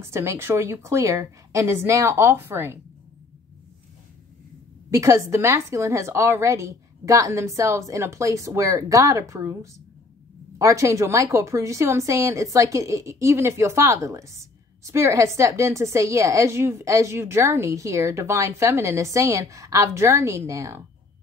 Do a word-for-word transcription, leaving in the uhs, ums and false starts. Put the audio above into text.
To make sure you clear, and is now offering. Because the masculine has already gotten themselves in a place where God approves, Archangel Michael approves. You see what I'm saying? It's like it, it, even if you're fatherless, Spirit has stepped in to say, yeah, as you've, as you've journeyed here, Divine Feminine is saying, I've journeyed now.